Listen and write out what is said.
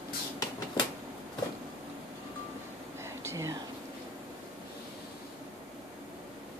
Oh dear.